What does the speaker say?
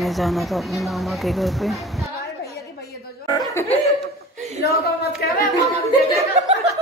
जाना था अपने मामा के घर पे। लोगों मत कहना, मामा।